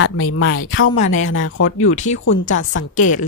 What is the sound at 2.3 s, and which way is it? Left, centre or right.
Speech, left.